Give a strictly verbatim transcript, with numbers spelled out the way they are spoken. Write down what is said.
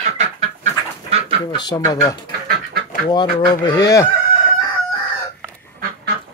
Give us some of the water over here.